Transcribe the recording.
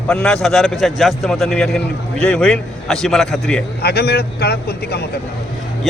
50,000पेक्षा जास्त मतांनी या ठिकाणी विजयी होईल अशी मला खात्री आहे. आगामी काळात कोणती कामं करणार?